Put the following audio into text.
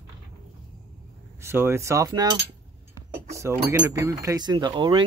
So it's off now. So we're gonna be replacing the O-ring.